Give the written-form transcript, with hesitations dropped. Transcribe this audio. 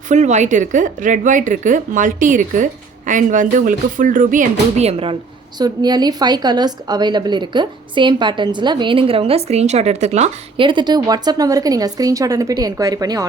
Full white இருக்குது, red white இருக்குது, multi இருக்குது. அண்ட் வந்து உங்களுக்கு full ruby and ruby emerald. So nearly five colours available இருக்குது. சேம் பேட்டர்ன்ஸில் வேணுங்கிறவங்க ஸ்க்ரீன்ஷாட் எடுத்துக்கலாம். எடுத்துகிட்டு வாட்ஸ்அப் நம்பருக்கு நீங்கள் ஸ்க்ரீன்ஷாட் அனுப்பிட்டு என்கொயரி பண்ணி.